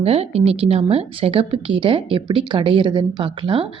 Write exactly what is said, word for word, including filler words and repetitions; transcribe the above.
இன்றைக்கி நாம் சிகப்பு கீரை எப்படி கடையிறதுன்னு பார்க்கலாம்.